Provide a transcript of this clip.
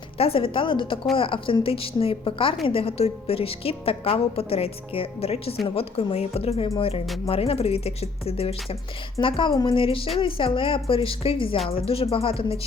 Та завітали до такої автентичної пекарні, де готують пиріжки та каву по-турецьки. До речі, з наводкою моєї подруги Марини. Марина, привіт, якщо ти дивишся. На каву ми не рішилися, але пиріжки взяли. Дуже багато.